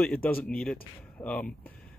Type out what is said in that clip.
It doesn't need it.